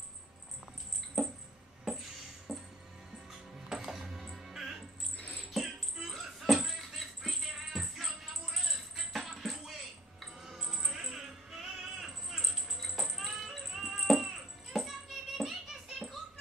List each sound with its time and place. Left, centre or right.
1.9 s music: centre
5.1 s music: left
5.5 s music: centre